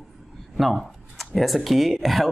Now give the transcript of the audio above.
Não, essa aqui é o